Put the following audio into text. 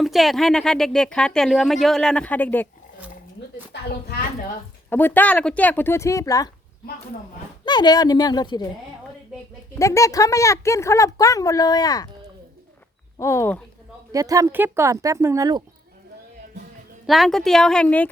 แจกให้นะคะ เด็กๆค่ะ แต่เหลือมาเยอะแล้วนะคะ เด็ก นึกแต่ตาลงทานเหรอ ๆเอาบูต้าแล้วก็แจกไปทั่วทีปเหรอ มากขนมเหรอ ได้เลยอันนี้แม่งรถทีเดียว แหมโอ้เด็กๆเลยกิน เด็กๆเขาไม่อยากกินเขาหลบกว้างหมดเลยอ่ะ โอ้ เดี๋ยวทำคลิปก่อนแป๊บหนึ่งนะลูก ร้านก๋วยเตี๋ยวแห่งนี้